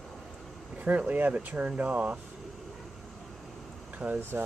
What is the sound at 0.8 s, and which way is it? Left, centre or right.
Speech, right.